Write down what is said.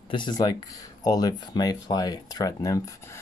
This is like olive mayfly thread nymph.